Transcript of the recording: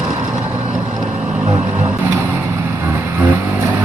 (no speech)